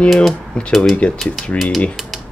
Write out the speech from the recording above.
Until we get to 3.